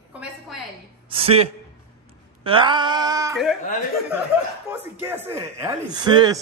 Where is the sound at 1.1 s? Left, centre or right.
Centre.